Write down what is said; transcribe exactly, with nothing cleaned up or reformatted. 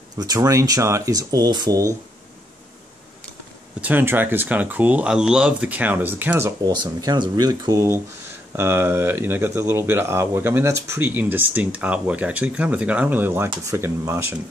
The terrain chart is awful. The turn track is kind of cool. I love the counters. The counters are awesome. The counters are really cool. Uh, you know, got the little bit of artwork. I mean, that's pretty indistinct artwork, actually. Come to think of it, I don't really like the freaking Martian.